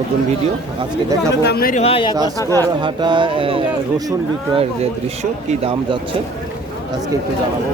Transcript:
নতুন ভিডিও আজকে দেখাবো চাঁচকৈড় হাটা রসুন বিক্রয়ের যে দৃশ্য, কি দাম যাচ্ছে আজকে একটু জানাবো।